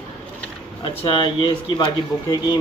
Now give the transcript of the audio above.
अच्छा, ये इसकी बाकी बुक है कि।